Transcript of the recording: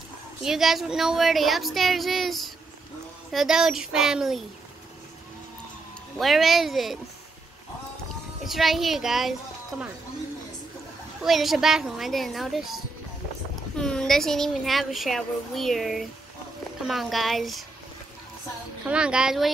You guys know where the upstairs is? The Doge family. Where is it? It's right here, guys. Come on. Wait, there's a bathroom. I didn't notice. Doesn't even have a shower. Weird. Come on, guys. Come on, guys. What